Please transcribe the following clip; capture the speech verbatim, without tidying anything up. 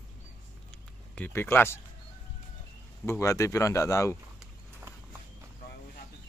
G B kelas. Mbuh W T piro ndak tahu.